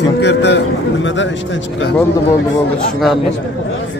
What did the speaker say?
Sim karta nimada ishdan chiqqan. Bo'ldi, bo'ldi, bo'ldi, tushunarli.